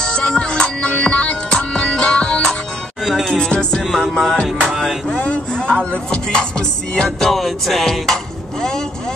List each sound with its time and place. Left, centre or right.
0.0 s music: centre
3.0 s music: centre
3.3 s music: centre
3.8 s music: centre
5.0 s a sound: centre
5.9 s music: centre
7.2 s dishes: centre